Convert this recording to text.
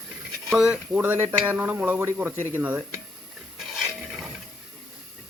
മുളക് കൂടുതലിട്ട കാരണമാണ് മുളക് പൊടി കുറച്ചിരിക്കുന്നത്.